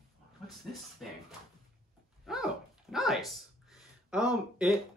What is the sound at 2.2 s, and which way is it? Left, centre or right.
Speech, centre.